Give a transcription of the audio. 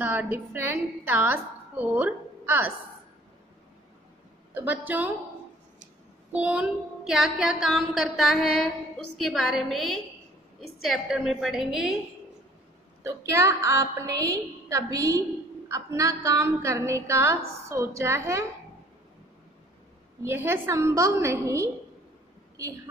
The different task for us. तो बच्चों, कौन क्या क्या काम करता है उसके बारे में इस चैप्टर में पढ़ेंगे। तो क्या आपने कभी अपना काम करने का सोचा है? यह संभव नहीं कि।